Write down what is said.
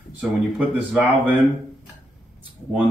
So when you put this valve in, one